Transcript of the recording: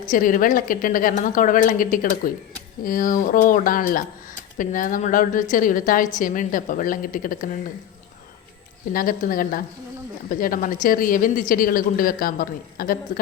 ചെറിയൊരു വെള്ളക്കെട്ടുണ്ട്, കാരണം നമുക്ക് അവിടെ വെള്ളം കെട്ടിക്കിടക്കുമേ, റോഡാണല്ലോ. പിന്നെ നമ്മുടെ അവിടെ ചെറിയൊരു താഴ്ചയുമുണ്ട്, അപ്പോൾ വെള്ളം കെട്ടിക്കിടക്കുന്നുണ്ട്. പിന്നെ അകത്തുനിന്ന് കണ്ട, അപ്പോൾ ചേട്ടൻ പറഞ്ഞു ചെറിയ വെന്തിച്ചെടികൾ കൊണ്ടുവെക്കാൻ പറഞ്ഞു. അകത്ത്.